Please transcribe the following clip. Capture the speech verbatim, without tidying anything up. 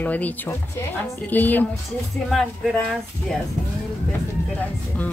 Lo he dicho. Así y que muchísimas gracias, mil veces gracias.